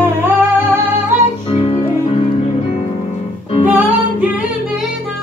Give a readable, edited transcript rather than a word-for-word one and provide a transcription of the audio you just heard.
Don't give me.